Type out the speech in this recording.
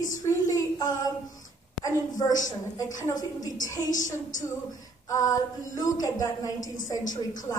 It's really an inversion, a kind of invitation to look at that 19th century class.